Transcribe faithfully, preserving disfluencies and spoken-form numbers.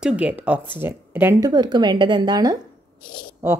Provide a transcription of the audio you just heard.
To get oxygen. രണ്ടു പേർക്കും വേണ്ടത് എന്താണ്?